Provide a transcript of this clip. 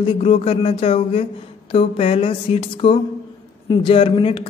Grow करना चाहोगे तो पहले सीड्स को जर्मिनेट।